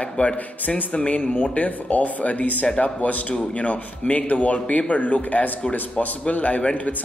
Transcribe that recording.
But since the main motive of the setup was to, make the wallpaper look as good as possible, I went with